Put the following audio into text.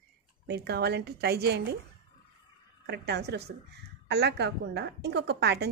మీరు కావాలంటే ట్రై చేయండి, కరెక్ట్ ఆన్సర్ వస్తుంది. అలా కాకుండా ఇంకొక ప్యాటర్న్.